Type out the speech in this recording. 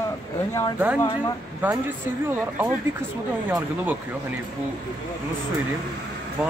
Ön yargı var mı? Bence seviyorlar ama bir kısmı da ön yargılı bakıyor. Hani bu nasıl söyleyeyim?